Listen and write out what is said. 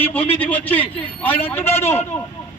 ఈ భూమి మీదకి వచ్చి ఆయన అంటున్నాడు.